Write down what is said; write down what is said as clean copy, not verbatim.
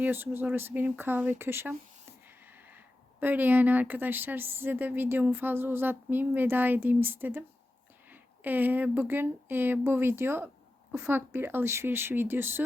Biliyorsunuz orası benim kahve köşem. Böyle yani arkadaşlar, size de videomu fazla uzatmayayım, veda edeyim istedim. Bugün bu video ufak bir alışveriş videosu.